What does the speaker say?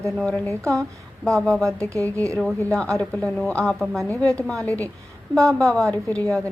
నోరలేక బాబా వద్దకేగి రోహిలా అరుపులను ఆపమని బ్రతిమాలిరి. బాబా వారి ఫిర్యాదు.